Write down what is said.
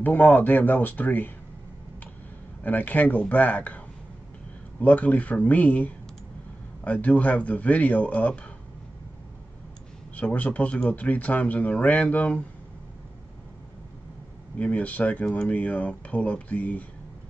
Boom. Oh, damn, that was 3. And I can't go back. Luckily for me, I do have the video up. So we're supposed to go 3 times in the random. Give me a second. Let me pull up the